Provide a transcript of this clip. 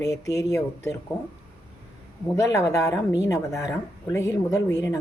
தியரியை ஒத்து இருக்கும். முதல் அவதாரம் மீன் அவதாரம். உலகில் முதல் உயிரினம்.